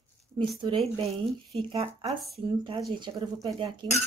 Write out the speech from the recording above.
Misturei bem, fica assim, tá, gente? Agora eu vou pegar aqui um